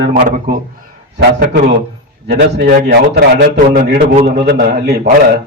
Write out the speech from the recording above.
ಮಾಡಬೇಕು, ಶಾಸಕರು ಜನಸ್ನೇಹಿಯಾಗಿ ಯಾವ ತರ ಆಡಳಿತವನ್ನು ನೀಡಬಹುದು ಅನ್ನೋದನ್ನ ಅಲ್ಲಿ ಬಹಳ.